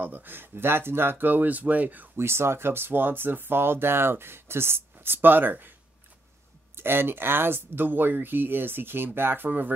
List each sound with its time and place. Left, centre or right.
0.0 s speech: right
2.1 s speech: right
6.8 s speech: right